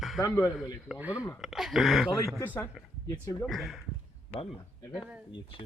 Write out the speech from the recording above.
Ben böyle böyle yapıyorum, anladın mı? Dala ittirsen yetişebiliyor musun? Ben mi? Evet. Yetişebilirim.